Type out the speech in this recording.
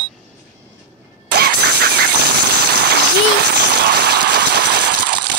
Yeet.